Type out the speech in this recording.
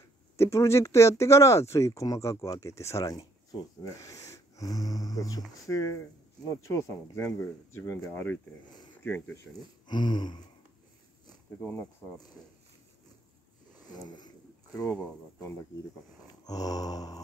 で、プロジェクトやってから、そういう細かく分けて、さらに。そうですね。植生の調査も全部自分で歩いて、普及員と一緒に。で、どんな草があって、なんだっけ、クローバーがどんだけいるかとか。あ。